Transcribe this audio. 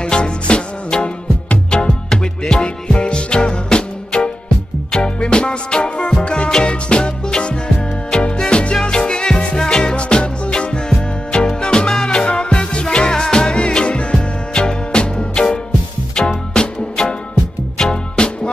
Rising sun with dedication. We must overcome. They can't stop us now. They just can't stop us now. No matter how they try.